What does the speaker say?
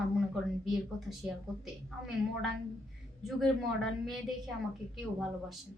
মনে করেন বিয়ের কথা শেয়ার করতে। আমি মডার্ন যুগের মডার্ন মেয়ে দেখে আমাকে কেউ ভালোবাসে না।